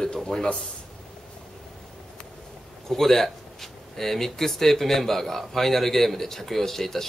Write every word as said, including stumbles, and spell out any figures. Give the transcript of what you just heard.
ると思います。ここで、えー、ミックステープメンバーがファイナルゲームで着用していた。